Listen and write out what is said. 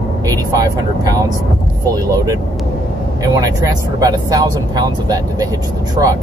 8,500 pounds fully loaded. And when I transferred about 1,000 pounds of that to the hitch of the truck,